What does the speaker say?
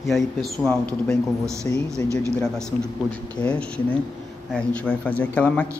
E aí, pessoal, tudo bem com vocês? É dia de gravação de podcast, né? Aí a gente vai fazer aquela maquiagem.